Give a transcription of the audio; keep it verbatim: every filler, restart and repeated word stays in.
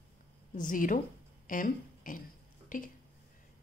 Zero M N, ठीक है।